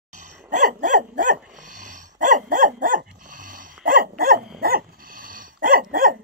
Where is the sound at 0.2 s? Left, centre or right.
Right.